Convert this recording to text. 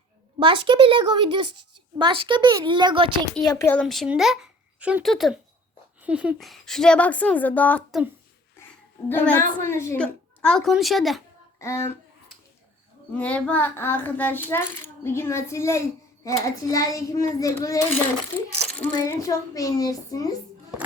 Başka bir Lego videosu, başka bir Lego yapalım şimdi. Şunu tutun. Şuraya baksanıza, dağıttım. Evet. Dur ben konuşayım. Al konuş hadi. Merhaba arkadaşlar. Bugün Atilla ile ikimiz Legoları döktük. Umarım çok beğenirsiniz.